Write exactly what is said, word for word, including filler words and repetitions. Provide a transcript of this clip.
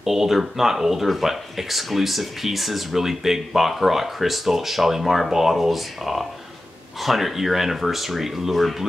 Older, not older, but exclusive pieces, really big Baccarat crystal Shalimar bottles, uh, hundred year anniversary L'Heure Bleue.